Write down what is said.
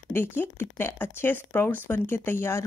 देखिए कितने अच्छे स्प्राउट्स बनके तैयार।